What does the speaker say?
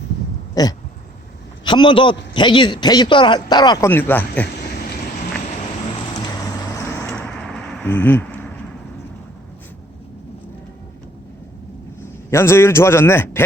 예. 한 번 더 배기 따로 할 겁니다. 예. 연소율 좋아졌네.